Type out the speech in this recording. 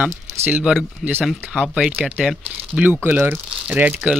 Silver जैसे हम half white कहते हैं, blue colour, red colour.